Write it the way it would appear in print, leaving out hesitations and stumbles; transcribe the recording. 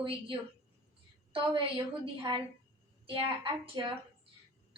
हुई गयो। तो वे यहूदी हाल त्या आख्य।